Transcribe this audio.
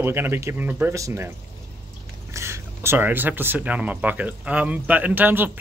We're going to be keeping the Brevis in there. Sorry, I just have to sit down on my bucket. But in terms of